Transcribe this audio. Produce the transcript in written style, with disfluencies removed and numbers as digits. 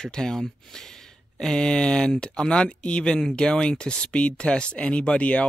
Town. And I'm not even going to speed test anybody else.